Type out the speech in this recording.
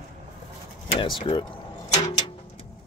Yeah, screw it.